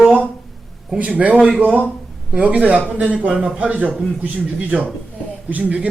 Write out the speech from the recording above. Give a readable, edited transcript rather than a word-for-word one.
공식 외워 이거. 여기서 약분되니까 얼마? 8이죠. 그럼 96이죠. 네. 96.